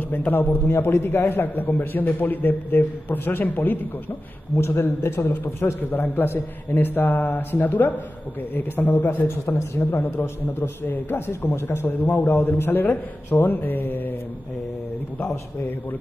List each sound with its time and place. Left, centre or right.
0.1 s a man's voice: left
4.6 s a man's voice: left
9.8 s a man's voice: left